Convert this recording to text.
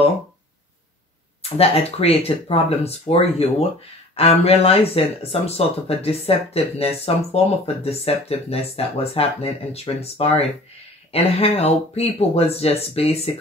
That had created problems for you. I'm realizing some sort of a deceptiveness, some form of a deceptiveness that was happening and transpiring, and how people was just basically